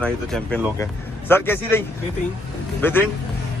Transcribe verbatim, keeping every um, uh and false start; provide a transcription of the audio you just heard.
तो चैंपियन लोग हैं। सर कैसी रही? बेहतरीन बेहतरीन।